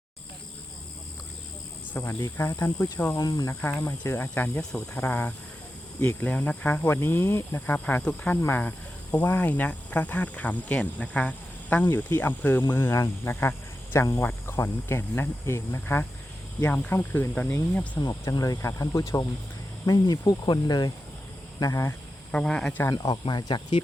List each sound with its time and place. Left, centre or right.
2.0 s speech: left
3.6 s speech: left
4.4 s speech: centre
6.8 s speech: left
7.9 s speech: centre
12.1 s speech: left
12.7 s speech: left
18.1 s speech: left
19.8 s speech: left
21.6 s speech: left
22.3 s speech: centre
23.4 s speech: left